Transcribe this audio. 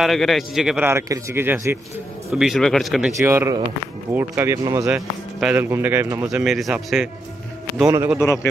अगर ऐसी जगह पर आ रखे ऋषिकेश जैसी तो 20 रुपये खर्च करने चाहिए। और बोट का भी अपना मज़ा है, पैदल घूमने का भी अपना मज़ा है। मेरे हिसाब से दोनों देखो, दोनों अपने।